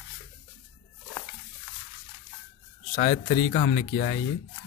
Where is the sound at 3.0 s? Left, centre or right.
Centre.